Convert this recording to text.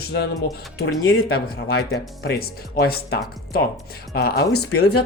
Щоденному турнірі та вигравайте приз. Ось так. То. А ви вспіли взяти?